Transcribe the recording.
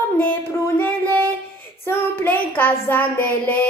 Doamne, prunele, să umplem cazanele.